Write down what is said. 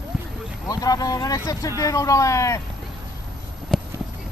Pojď, Rade, nenech se předběhnout, ale!